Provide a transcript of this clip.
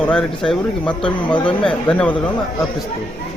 ರಾಯರೆಡ್ಡಿ ಸಾಹೇಬರಿಗೆ ಮತ್ತೊಮ್ಮೆ ಮತ್ತೊಮ್ಮೆ ಧನ್ಯವಾದಗಳನ್ನು ಅರ್ಪಿಸ್ತೀವಿ.